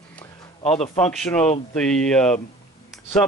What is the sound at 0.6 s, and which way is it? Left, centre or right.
Speech, left.